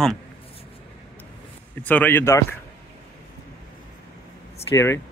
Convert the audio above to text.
Home. It's already dark. Scary.